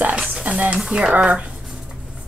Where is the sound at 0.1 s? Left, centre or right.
Right.